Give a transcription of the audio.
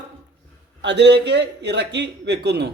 അതിലേക്ക് ഇറക്കി വെക്കുന്നു.